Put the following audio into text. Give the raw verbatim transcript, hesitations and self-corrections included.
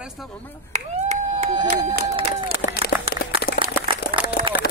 Esta mamá.